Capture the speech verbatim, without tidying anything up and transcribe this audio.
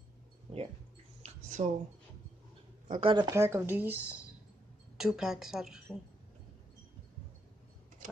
Yeah. So I got a pack of these, two packs actually.